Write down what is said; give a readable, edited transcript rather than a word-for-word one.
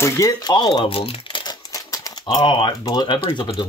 We get all of them. Oh, that brings up a